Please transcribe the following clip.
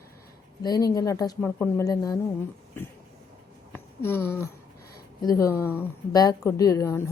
ಲೈನಿಂಗೆಲ್ಲ attach ಮಾಡ್ಕೊಂಡ್ಮೇಲೆ ನಾನು ಇದು ಬ್ಯಾಕ್.